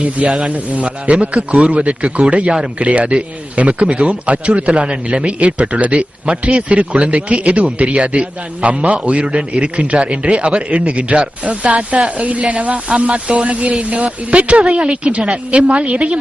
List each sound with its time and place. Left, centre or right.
0.4 s speech: right